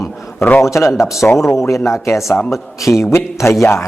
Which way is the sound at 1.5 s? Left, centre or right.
Left.